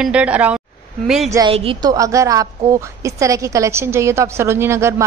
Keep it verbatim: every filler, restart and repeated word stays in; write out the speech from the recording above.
Hundred around मिल जाएगी। तो अगर आपको इस तरह की कलेक्शन चाहिए तो आप सरोजनी नगर।